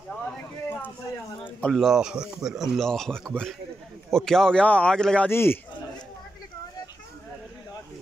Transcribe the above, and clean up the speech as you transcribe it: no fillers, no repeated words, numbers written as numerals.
अल्लाह अकबर, अल्लाह अकबर। वो क्या हो गया, आग लगा दी।